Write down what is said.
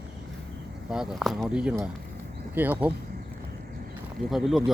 ปลาก็หาวดีจนว่าโอเคครับผม เดี๋ยวค่อยไปร่วมยอด